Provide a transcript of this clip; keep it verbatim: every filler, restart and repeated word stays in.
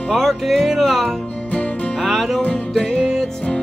Parking lot, I don't dance.